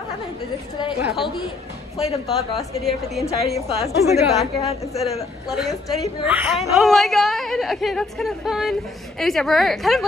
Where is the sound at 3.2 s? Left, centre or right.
Centre.